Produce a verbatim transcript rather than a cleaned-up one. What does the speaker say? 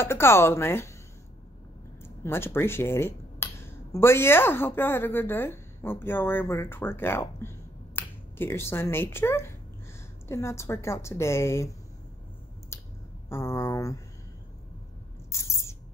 The cause, man. Much appreciated. But yeah, hope y'all had a good day. Hope y'all were able to twerk out. Get your sun nature. Did not twerk out today. Um.